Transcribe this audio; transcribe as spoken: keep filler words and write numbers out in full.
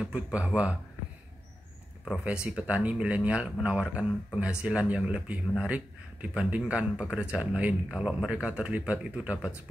Menyebut bahwa profesi petani milenial menawarkan penghasilan yang lebih menarik dibandingkan pekerjaan lain. Kalau mereka terlibat itu dapat.